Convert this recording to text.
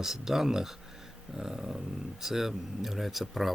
Даних це є правильно.